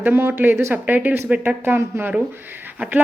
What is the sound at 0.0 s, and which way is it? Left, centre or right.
Speech, right.